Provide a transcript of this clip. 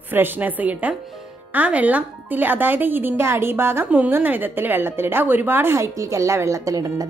Freshness കിട്ടും. ആ വെള്ളത്തിൽ, അതായത് ഇതിന്റെ അടിഭാഗം മുങ്ങുന്ന വിധത്തിൽ വെള്ളത്തിലിടുക. ഒരുപാട് ഹൈറ്റിലേക്കല്ല വെള്ളത്തിലിടേണ്ടത്.